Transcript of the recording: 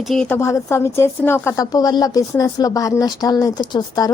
జీవిత భాగస్వామి చేసిన ఒక తప్పు వల్ల బిజినెస్ లో భారీ నష్టాలను అయితే చూస్తారు.